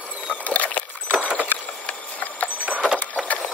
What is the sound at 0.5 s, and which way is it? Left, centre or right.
Boat, left.